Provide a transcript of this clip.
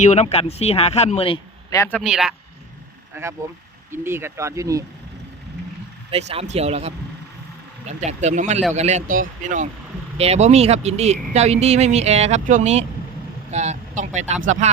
อยู่นำกันสี่ห้าคันมื้อนี้แล่นซ้ำนี่ละ นะครับผม อินดี้ก็จอดอยู่นี่ ได้สามเที่ยวแล้วครับ หลังจากเติมน้ำมันแล้วก็แล่นต่อพี่น้อง แอร์บ่มีครับอินดี้ เจ้าอินดี้ไม่มีแอร์ครับช่วงนี้ ก็ต้องไปตามสภาพ